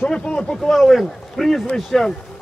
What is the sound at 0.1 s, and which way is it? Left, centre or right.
Speech, centre.